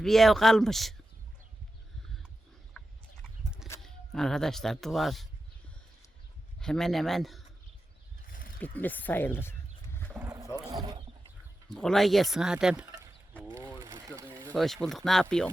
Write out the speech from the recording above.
Bir ev kalmış. Arkadaşlar duvar hemen hemen bitmiş sayılır. Kolay gelsin Adem. Oo, hoş geldin yenge. Hoş bulduk. Ne yapıyorsun?